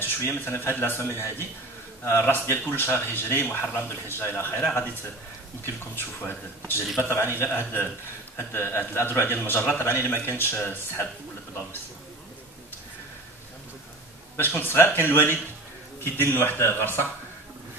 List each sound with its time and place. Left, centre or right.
0.0 s a man's voice: left
5.9 s a man's voice: left
14.3 s speech: left